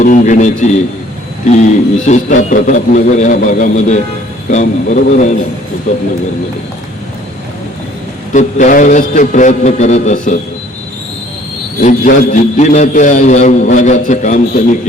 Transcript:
करून घेण्याची ती विशेषतः प्रतापनगर या भागामध्ये काम, बरोबर आहे ना, प्रतापनगरमध्ये, तर त्यावेळेस ते प्रयत्न करत असत. एक ज्या जिद्दीनं त्या या विभागाचं काम त्यांनी.